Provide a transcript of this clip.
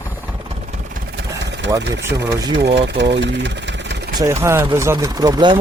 Ładnie przymroziło to i przejechałem bez żadnych problemów.